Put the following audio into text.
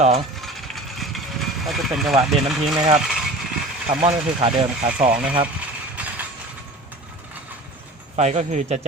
2ก็จะเป็นจังหวะเด่นน้ำทิ้งนะครับ ขามอนก็คือขาเดิมขา2นะครับ ไฟก็คือจะ